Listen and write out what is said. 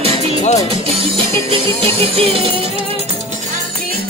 Hoy.